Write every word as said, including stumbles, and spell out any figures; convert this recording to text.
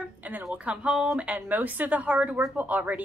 And then we'll come home and most of the hard work will already